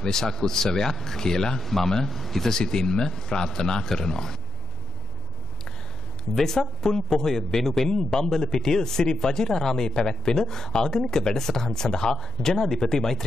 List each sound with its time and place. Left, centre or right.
0.0 s a man's voice: centre
6.3 s a man's voice: centre